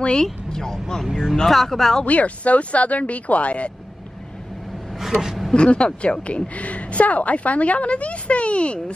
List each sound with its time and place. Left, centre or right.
0.0 s speech: left; by 2.0 s centre
2.0 s a woman's voice: left
5.5 s a woman's voice: left